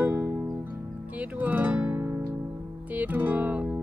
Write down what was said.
G-Dur, D-Dur.